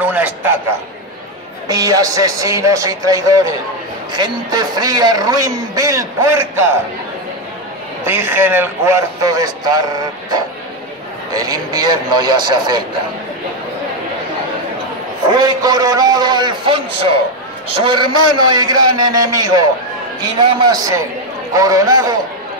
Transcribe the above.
Una estaca. Vi asesinos y traidores, gente fría, ruin, vil, puerca. Dije en el cuarto de Stark, el invierno ya se acerca. Fue coronado Alfonso, su hermano y gran enemigo, y nada más coronado,